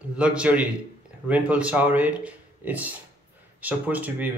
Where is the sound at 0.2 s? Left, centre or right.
Centre.